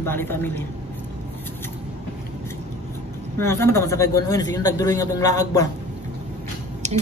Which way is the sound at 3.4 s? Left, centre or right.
Centre.